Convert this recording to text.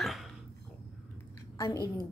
I'm eating.